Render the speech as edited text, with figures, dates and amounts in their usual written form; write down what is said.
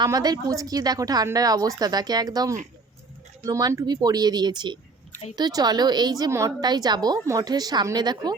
আমাদের পুচকি দেখো ঠান্ডার অবস্থা, তাকে একদম হনুমান টুপি পরিয়ে দিয়েছি। তো চলো এই যে মঠটাই যাব, মঠের সামনে দেখো।